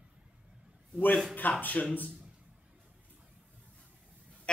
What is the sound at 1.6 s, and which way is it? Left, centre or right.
Speech, left.